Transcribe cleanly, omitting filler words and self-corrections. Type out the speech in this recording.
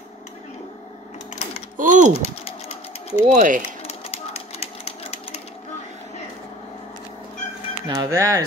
Ooh! Boy. Now that